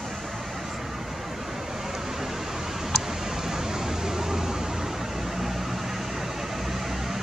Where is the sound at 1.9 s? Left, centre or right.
Centre.